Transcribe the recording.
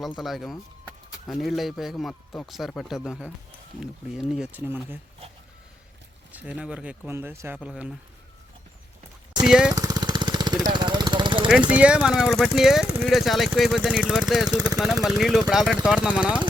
లాగాము. ఆ నీళ్ళు అయిపోయాక మొత్తం ఒకసారి పట్టేద్దాం. ఇప్పుడు ఇవన్నీ వచ్చినాయి మనకి. చైనా కొరకు ఎక్కువ ఉంది చేపల కన్నా. ఫ్రెండ్స్, ఇయే మనం ఇవాళ పట్టినయే. వీడియో చాలా ఎక్కువ అయిపోద్ది, నీళ్ళు పడితే చూపిస్తున్నాను. మళ్ళీ నీళ్ళు ఇప్పుడు ఆల్రెడీ తోడుతున్నాం మనం.